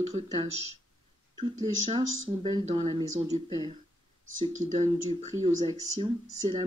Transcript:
Autre tâche. Toutes les charges sont belles dans la maison du Père. Ce qui donne du prix aux actions, c'est.